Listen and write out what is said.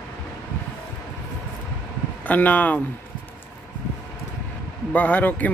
अनाम, बहारों के।